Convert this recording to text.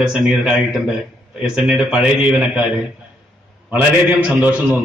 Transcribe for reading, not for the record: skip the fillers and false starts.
സന്നിഹിതരായിട്ടുണ്ട്. SNAയുടെ പഴയ ജീവനക്കാര്, വളരെയധികം സന്തോഷം തോന്നുന്നു.